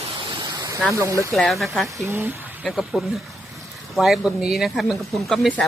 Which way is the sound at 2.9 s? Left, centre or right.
Centre.